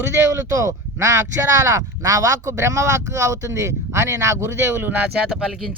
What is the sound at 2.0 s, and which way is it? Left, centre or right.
Speech, right.